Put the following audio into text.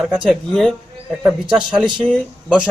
কাছে গিয়ে একটা বিচার সালিসি বসা।